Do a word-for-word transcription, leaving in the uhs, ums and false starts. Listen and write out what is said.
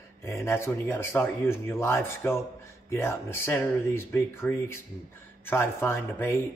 And that's when you gotta start using your LiveScope, get out in the center of these big creeks and try to find the bait.